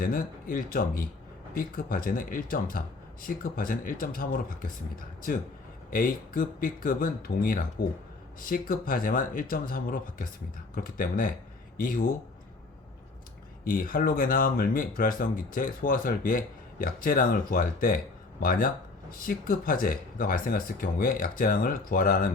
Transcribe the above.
1.2, B급 화재는 1.3, C급 화재는 1.3으로 바뀌었습니다. 즉 A급, B급은 동일하고 C급 화재만 1.3으로 바뀌었습니다. 그렇기 때문에 이후 이 할로겐 화합물 및 불활성기체 소화설비의 약제량을 구할 때 만약 C급 화재가 발생했을 경우에 약제량을 구하라는